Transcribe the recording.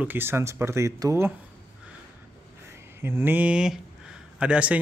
Lukisan seperti itu. Ini ada AC.